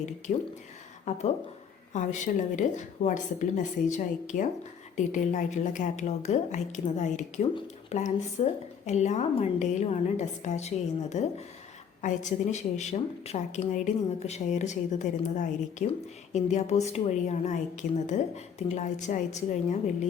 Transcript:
ആയിരിക്കും. അപ്പോൾ ആവശ്യമുള്ളവർ വാട്സപ്പിൽ മെസ്സേജ് അയയ്ക്കുക. ഡീറ്റെയിൽഡ് ആയിട്ടുള്ള കാറ്റലോഗ് അയക്കുന്നതായിരിക്കും. പ്ലാന്റ്സ് എല്ലാ മൺഡേയിലുമാണ് ഡെസ്പാച്ച് ചെയ്യുന്നത്. അയച്ചതിന് ശേഷം ട്രാക്കിംഗ് ID നിങ്ങൾക്ക് ഷെയർ ചെയ്ത് തരുന്നതായിരിക്കും. ഇന്ത്യ പോസ്റ്റ് വഴിയാണ് അയക്കുന്നത്. തിങ്കളാഴ്ച അയച്ചു കഴിഞ്ഞാൽ വെള്ളി.